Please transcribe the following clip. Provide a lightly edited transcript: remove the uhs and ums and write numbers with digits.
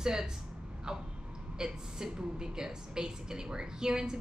So it's Cebu because basically we're here in Cebu.